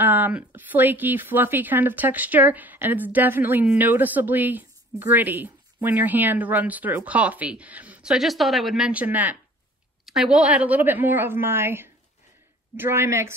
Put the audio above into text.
flaky, fluffy kind of texture, and it's definitely noticeably gritty when your hand runs through coffee. So I just thought I would mention that. I will add a little bit more of my dry mix.